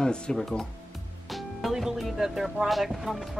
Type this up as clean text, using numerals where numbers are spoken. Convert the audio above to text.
That's super cool. I really believe that their product comes from.